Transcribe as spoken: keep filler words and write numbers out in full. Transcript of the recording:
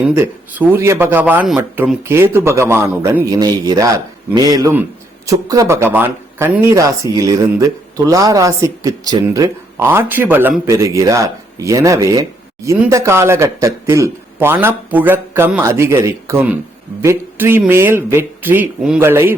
சூரிய பகவான் மற்றும் கேது பகவானுடன் இணைகிறார். மேலும் சுக்கிர பகவான் கன்னி ராசியிலிருந்து துலா ராசிக்கு சென்று ஆட்சி பலம் பெறுகிறார். எனவே இந்த காலகட்டத்தில் பணப்புழக்கம் அதிகரிக்கும். வெற்றி மேல் வெற்றி உங்களை.